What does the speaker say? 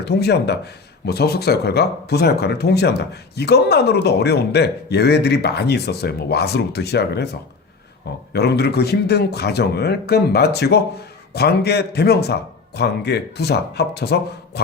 동시에 한다. 뭐 접속사 역할과 부사 역할을 동시에 한다. 이것만으로도 어려운데 예외들이 많이 있었어요. 뭐 what으로부터 시작을 해서. 여러분들은 그 힘든 과정을 끝마치고 관계 대명사, 관계 부사 합쳐서.